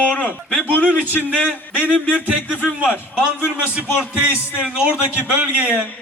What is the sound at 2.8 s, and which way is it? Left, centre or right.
Speech, right.